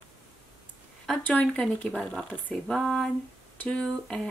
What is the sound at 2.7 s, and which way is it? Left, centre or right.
Speech, centre.